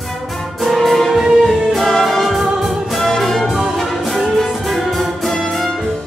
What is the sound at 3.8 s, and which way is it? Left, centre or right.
Music, centre.